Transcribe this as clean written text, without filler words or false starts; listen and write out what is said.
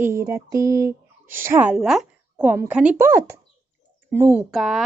এই রাতে শালা কমখানি পথ, নৌকা।